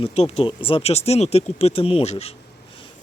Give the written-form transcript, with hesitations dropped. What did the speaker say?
Тобто запчастину ти купити можеш.